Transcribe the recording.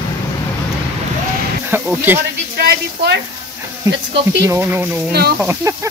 Okay. You already tried before? That's coffee? No. No.